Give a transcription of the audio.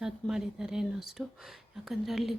Start ಮಾಡಿದ್ದಾರೆ ಅನ್ನೋಷ್ಟು. ಯಾಕಂದರೆ ಅಲ್ಲಿ.